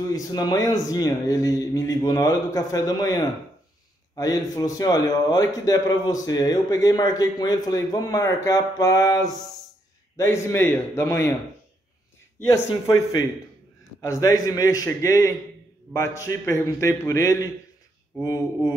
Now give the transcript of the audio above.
Isso na manhãzinha, ele me ligou na hora do café da manhã. Aí ele falou assim: olha, a hora que der para você. Aí eu peguei e marquei com ele, falei: vamos marcar para as 10:30 da manhã. E assim foi feito. Às 10:30 cheguei, bati, perguntei por ele. O